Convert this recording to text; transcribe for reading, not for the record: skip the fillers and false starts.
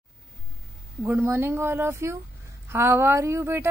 Good morning all of you. How are you beta?